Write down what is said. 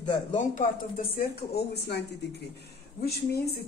The long part of the circle always 90 degree, which means it